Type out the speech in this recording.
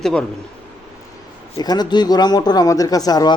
পারবেন। এখানে দুই গোড়া মোটর আমাদের কাছে আরও।